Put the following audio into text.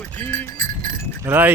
Right.